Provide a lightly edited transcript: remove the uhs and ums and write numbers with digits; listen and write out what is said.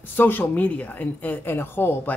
Social media in a whole.